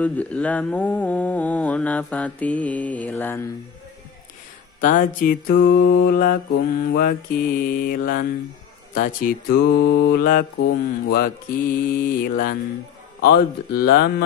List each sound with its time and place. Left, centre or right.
0.0 s mantra: centre
4.7 s mantra: left